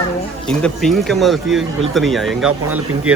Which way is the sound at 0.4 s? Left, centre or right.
Centre.